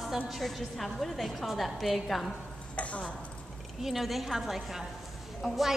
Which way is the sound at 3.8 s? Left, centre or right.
Centre.